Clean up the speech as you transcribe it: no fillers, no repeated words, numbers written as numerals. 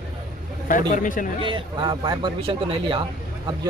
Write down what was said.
Fire permission है? Fire permission तो नहीं लिया। अब।